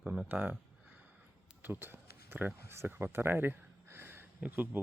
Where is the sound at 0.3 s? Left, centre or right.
Right.